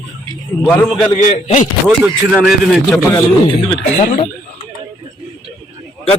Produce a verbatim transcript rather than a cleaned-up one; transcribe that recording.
వరము కలిగే రోజు వచ్చిందనేది నేను చెప్పగలను.